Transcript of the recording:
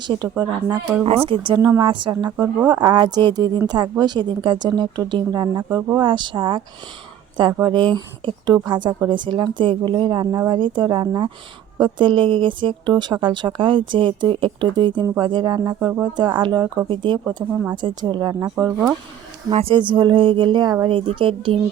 সেটুকু রান্না করব। আজকের জন্য মাছ রান্না করব, আর যে 2 দিন থাকবো সেদিনকার জন্য একটু ডিম রান্না করব আর শাক, তারপরে একটু ভাজা করেছিলাম। তো এগুলোই রান্না বাড়ি। তো রান্না করতে লেগে গেছি একটু সকাল সকাল, যেহেতু একটু 2 দিন পরে রান্না করব। তো আলু আর কপি দিয়ে প্রথমে মাছের ঝোল রান্না করব। মাছের ঝোল হয়ে গেলে আবার এদিকে ডিম।